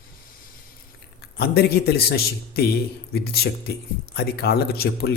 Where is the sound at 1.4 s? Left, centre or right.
Left.